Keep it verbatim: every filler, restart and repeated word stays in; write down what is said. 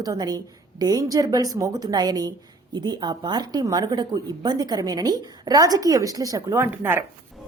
Danger bells మోగుతున్నాయని, ఇది ఆ party మనుగడకు ఇబ్బందికరమేనని రాజకీయ విశ్లేషకులు అంటున్నారు.